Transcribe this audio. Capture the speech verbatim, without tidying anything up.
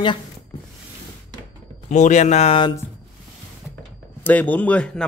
Nhá. Model D bốn mươi.